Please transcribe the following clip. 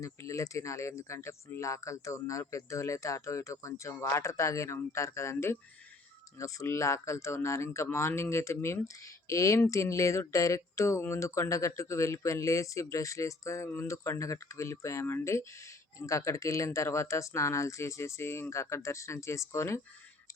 పిల్లలే తినాలి, ఎందుకంటే ఫుల్ ఆకలితో ఉన్నారు. పెద్దోళ్ళు అయితే అటో ఇటో కొంచెం వాటర్ తాగైనా ఉంటారు కదండి. ఇంకా ఫుల్ ఆకలితో ఉన్నారు. ఇంకా మార్నింగ్ అయితే మేము ఏం తినలేదు, డైరెక్ట్ ముందు కొండగట్టుకు వెళ్ళిపోయాం. లేచి బ్రష్లు వేసుకొని ముందు కొండగట్టుకు వెళ్ళిపోయామండి. ఇంకా అక్కడికి వెళ్ళిన తర్వాత స్నానాలు చేసేసి ఇంకా అక్కడ దర్శనం చేసుకొని.